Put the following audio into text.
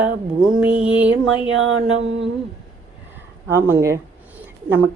பூமியே மயானம். ஆமாங்க, நம்ம.